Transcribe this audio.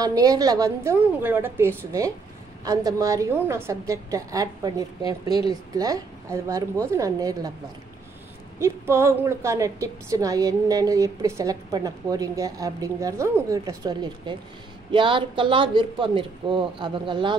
நான் நேரில் வந்தும் உங்களோட பேசுவேன். அந்த மாதிரியும் நான் சப்ஜெக்டை ஆட் பண்ணியிருக்கேன் ப்ளேலிஸ்ட்டில். அது வரும்போது நான் நேரில் வரேன். இப்போ உங்களுக்கான டிப்ஸ் நான் என்னென்னு எப்படி செலக்ட் பண்ண போகிறீங்க அப்படிங்கிறதும் உங்கள்கிட்ட சொல்லியிருக்கேன். யாருக்கெல்லாம் விருப்பம் இருக்கோ அவங்கெல்லாம்.